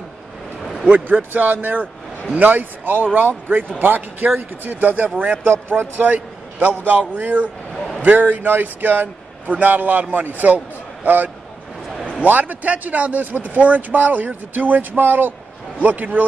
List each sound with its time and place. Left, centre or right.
0.8 s speech: right
5.9 s a man's voice: right
7.7 s a sound: centre
8.0 s speech: right